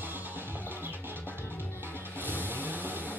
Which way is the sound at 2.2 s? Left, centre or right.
Right.